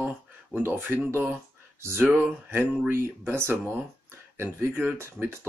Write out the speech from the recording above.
Und Erfinder Sir Henry Bessemer entwickelt mit.